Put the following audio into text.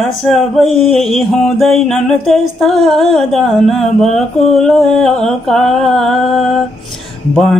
सबै हुँदैनन् त्यस्ता दानव कुलका।